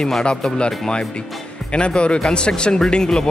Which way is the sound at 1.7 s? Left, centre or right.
Left.